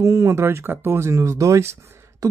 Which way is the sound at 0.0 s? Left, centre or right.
Right.